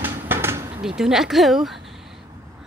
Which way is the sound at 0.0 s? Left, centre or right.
Right.